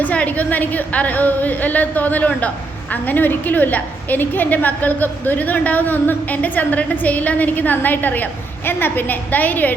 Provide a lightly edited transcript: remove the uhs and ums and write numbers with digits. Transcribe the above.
അടിക്കുമെന്ന് എനിക്ക് വല്ല തോന്നലുണ്ടോ? അങ്ങനെ ഒരിക്കലുമില്ല. എനിക്കും എന്റെ മക്കൾക്കും ദുരിതം ഉണ്ടാവുന്ന ഒന്നും എന്റെ ചന്ദ്രേട്ടൻ ചെയ്യില്ല എന്ന് എനിക്ക് നന്നായിട്ടറിയാം. എന്നാൽ പിന്നെ ധൈര്യമായിട്ട്.